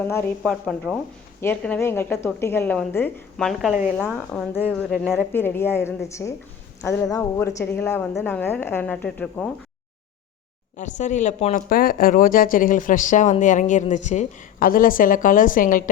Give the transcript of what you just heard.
தான் ரீபாட் பண்ணுறோம். ஏற்கனவே எங்கள்கிட்ட தொட்டிகளில் வந்து மண் கலவையெல்லாம் வந்து நிரப்பி ரெடியாக இருந்துச்சு. அதில் தான் ஒவ்வொரு செடிகளாக வந்து நாங்கள் நட்டுட்ருக்கோம். நர்சரியில் போனப்போ ரோஜா செடிகள் ஃப்ரெஷ்ஷாக வந்து இறங்கி இருந்துச்சு. அதில் சில கலர்ஸ் எங்கள்கிட்ட.